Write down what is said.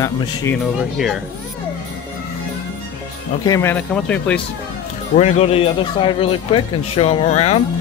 That machine over here. Okay, Amanda, come with me, please. We're going to go to the other side really quick and show them around.